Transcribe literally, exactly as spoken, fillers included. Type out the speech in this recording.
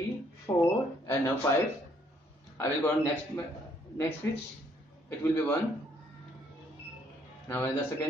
Four, and now five. I will go on next next pitch. It will be one. Now in the second.